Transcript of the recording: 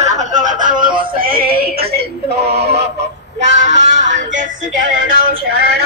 भगवतोऽस्यैकसिन्धोः रामानुजस्य चरणौ शरणं।